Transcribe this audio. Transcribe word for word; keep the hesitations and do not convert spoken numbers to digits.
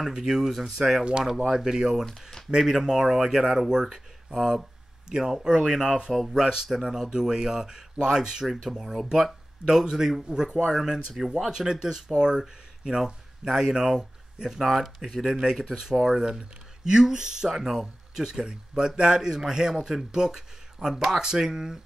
Views and say I want a live video, and maybe tomorrow I get out of work, uh, you know, early enough, I'll rest and then I'll do a uh, live stream tomorrow. But those are the requirements. If you're watching it this far, you know, now you know. If not, if you didn't make it this far, then you suck. No, just kidding. But that is my Hamilton book unboxing.